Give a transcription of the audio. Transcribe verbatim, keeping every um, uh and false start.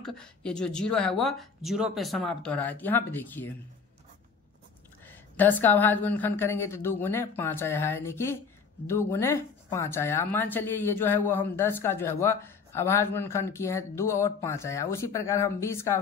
ये जो जीरो है वह जीरो पे समाप्त हो रहा है। यहाँ पे देखिए दस का अभाज्य गुणनखंड करेंगे तो दो गुने पाँच आया है, यानी कि दो गुने पाँच आया। मान चलिए ये जो है वो हम दस का जो है वह अभाज्य गुणनखंड किए हैं, दो और पाँच आया। उसी प्रकार हम बीस का।